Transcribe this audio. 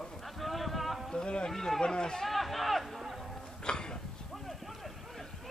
Todas las buenas.